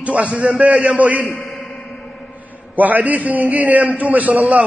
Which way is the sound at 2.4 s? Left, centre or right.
Right.